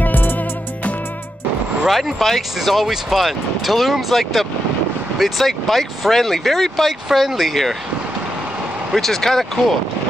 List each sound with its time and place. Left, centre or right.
0.0 s music: left
1.9 s speech: centre
8.9 s speech: centre